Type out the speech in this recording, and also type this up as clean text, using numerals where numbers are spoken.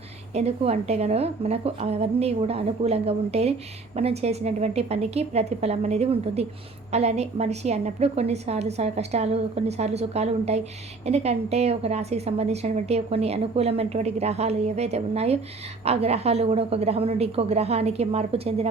ఎందుకు అంటే కనుక మనకు అవన్నీ కూడా అనుకూలంగా ఉంటేనే మనం చేసినటువంటి పనికి ప్రతిఫలం అనేది ఉంటుంది. అలానే మనిషి అన్నప్పుడు కొన్నిసార్లు కష్టాలు, కొన్నిసార్లు సుఖాలు ఉంటాయి. ఎందుకంటే ఒక రాశికి సంబంధించినటువంటి కొన్ని అనుకూలమైనటువంటి గ్రహాలు ఏవైతే ఉన్నాయో ఆ గ్రహాలు కూడా ఒక గ్రహం నుండి ఇంకో గ్రహానికి మార్పు చెందిన.